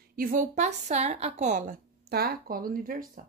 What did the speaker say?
E vou passar a cola, tá? Cola universal.